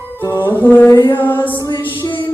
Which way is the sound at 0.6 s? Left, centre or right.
Left.